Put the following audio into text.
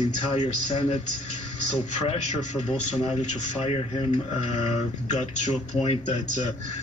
Entire Senate. So pressure for Bolsonaro to fire him got to a point that